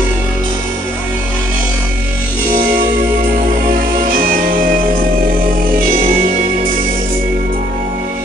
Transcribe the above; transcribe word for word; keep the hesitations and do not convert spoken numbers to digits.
(no speech)